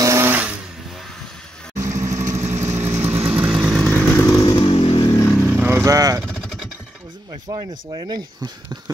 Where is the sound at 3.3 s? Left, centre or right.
Centre.